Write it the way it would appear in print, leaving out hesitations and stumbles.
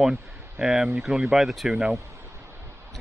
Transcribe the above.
You can only buy the two now.